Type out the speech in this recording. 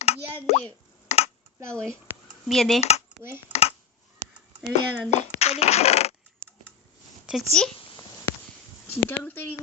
미안해. 라고 해. 미안해. 왜? 미안한데. 때리. 됐지? 진짜로 때리고.